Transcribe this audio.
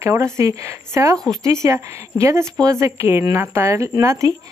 Que ahora sí se haga justicia, ya después de que Nati.